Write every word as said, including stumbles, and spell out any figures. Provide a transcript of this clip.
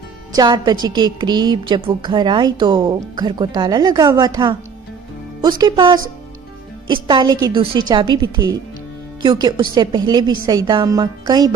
चार बजे के करीब जब वो घर आई तो घर को ताला लगा हुआ था। उसके पास इस ताले की दूसरी चाबी भी थी, क्योंकि उससे पहले भी सईदा अम्मा कई।